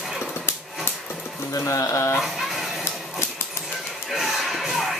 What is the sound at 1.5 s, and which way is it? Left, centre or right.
Speech, left.